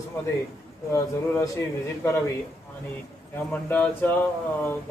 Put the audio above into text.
मध्ये जरूर अशी व्हिजिट करावी आणि या मंडळाच्या.